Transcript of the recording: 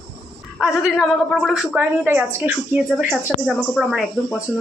আজ যদি জামা কাপড়গুলো শুকায়নি, তাই আজকে শুকিয়ে যাবে। সাথে সাথে জামা কাপড় আমার একদম পছন্দ।